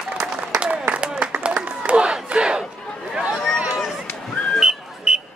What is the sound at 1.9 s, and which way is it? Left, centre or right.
Battle cry, right.